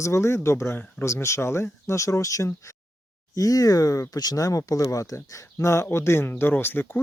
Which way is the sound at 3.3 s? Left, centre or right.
Left.